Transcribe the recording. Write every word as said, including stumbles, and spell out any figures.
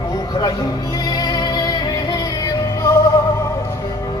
Україно.